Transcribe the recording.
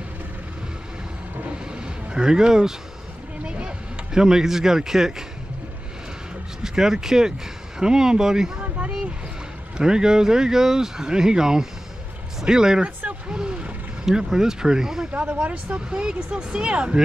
There he goes. You gonna make it? He'll make it. Just got a kick. Just got a kick. Come on, buddy. Come on, buddy. There he goes. There he goes. And he gone. See you later. That's so pretty. Yep, it is pretty. Oh my God, the water's so clear. You can still see him.